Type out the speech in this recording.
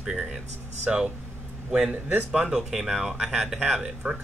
Experienced. So when this bundle came out, I had to have it for a